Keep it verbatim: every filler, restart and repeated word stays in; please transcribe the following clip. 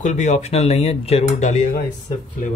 बिल्कुल भी ऑप्शनल नहीं है, ज़रूर डालिएगा, इससे फ्लेवर।